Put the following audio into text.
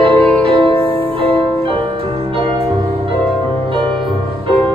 (no speech)